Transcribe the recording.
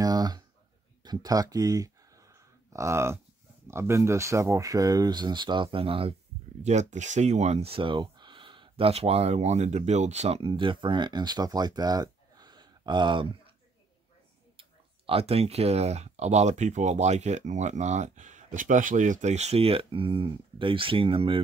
Kentucky. I've been to several shows and stuff, and I've yet to see one, so that's why I wanted to build something different and stuff like that. I think a lot of people will like it and whatnot, especially if they see it and they've seen the movie.